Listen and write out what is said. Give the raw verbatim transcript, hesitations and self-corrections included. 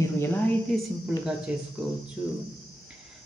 మీరు ఎలా అయితే సింపుల్గా చేసుకోవచ్చు.